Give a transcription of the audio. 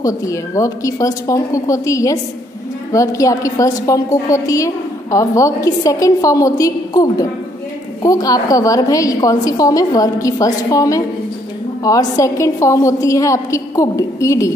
होती है। वर्ब की first form cook होती है, यस, वर्ब की आपकी first form cook होती है और वर्ब की सेकंड फॉर्म होती है कुक्ड। कुक आपका वर्ब है, ये कौन सी फॉर्म है? वर्ब की फर्स्ट फॉर्म है। और सेकंड फॉर्म होती है आपकी कुक्ड, ईडी।